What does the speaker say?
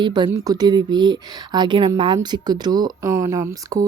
ಬಂದು ಕೂತಿದ್ದೀವಿ. ಹಾಗೆ ನಮ್ಮ ಮ್ಯಾಮ್ ಸಿಕ್ಕಿದ್ರು ನಮ್ಮ ಸ್ಕೂಲ್.